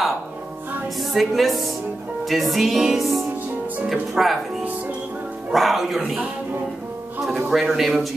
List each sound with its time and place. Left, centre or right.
1.1 s music: centre
5.5 s music: centre
7.5 s music: centre